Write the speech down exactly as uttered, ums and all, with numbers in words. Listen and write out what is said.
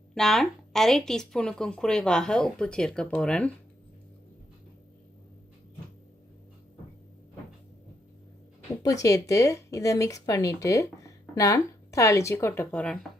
நான் அரை டீஸ்பூனுக்கும் குறைவாக உப்பு சேர்க்க போகிறேன். உப்பு சேர்த்து இதை மிக்ஸ் பண்ணிவிட்டு நான் தாளித்து கொட்ட போகிறேன்.